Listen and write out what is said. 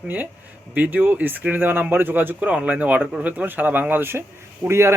নিয়ে ভিডিও স্ক্রিনে দেওয়া নাম্বারে যোগাযোগ করে অনলাইনে অর্ডার করে ফেলতে পারেন। সারা বাংলাদেশে কুরিয়ার।